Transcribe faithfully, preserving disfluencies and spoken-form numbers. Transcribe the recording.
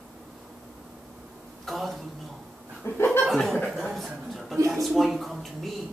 God would know. I don't know, Senator, but that's why you come to me.